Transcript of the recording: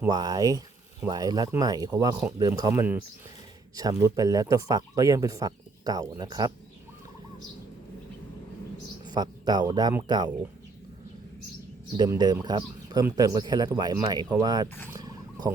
หวายรัดใหม่ เพราะว่าของเดิมเขามัน ชำรุดไปแล้วแต่ฝักก็ยังเป็นฝักเก่านะครับ ฝักเก่าด้ามเก่า เดิมๆครับ เพิ่มเติมก็แค่รัดหวายใหม่เพราะว่า ของ